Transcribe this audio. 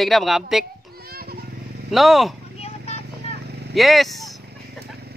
Na mga abtik. No. Yes.